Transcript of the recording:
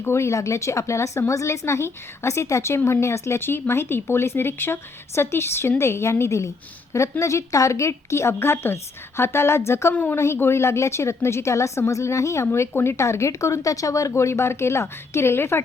गोळी लागल्याचे आपल्याला समजलेच नाही, असे त्याचे म्हणणे असल्याची माहिती पोलीस निरीक्षक सतीश शिंदे यांनी दिली. रत्नजीत टार्गेट की अपघातच? हाताला जखम होऊनही गोळी लागल्याचे रत्नजीत याला समजले नाही. यामुळे कोणी टार्गेट करून त्याच्यावर गोळीबार केला की रेल्वे.